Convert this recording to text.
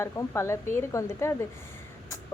இருக்கும். பல பேருக்கு வந்துட்டு அது.